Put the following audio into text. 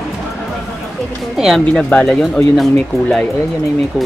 Ayan, binabala yon o yun ang may kulay. Ayan, yun ay may kulay.